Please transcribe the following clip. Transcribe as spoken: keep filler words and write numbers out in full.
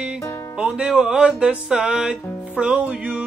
On the other side from you.